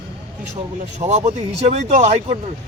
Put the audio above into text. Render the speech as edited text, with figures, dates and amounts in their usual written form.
কি সর্বনাশ! সভাপতি হিসেবেই তো হাইকোর্ট।